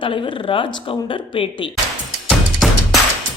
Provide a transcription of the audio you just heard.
தலைவர் ராஜ் கவுண்டர் பேட்டி.